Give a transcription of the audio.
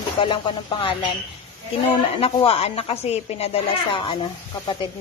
Hindi ko alam kung anong pangalan. Nakuhaan na kasi pinadala sa ano, kapatid.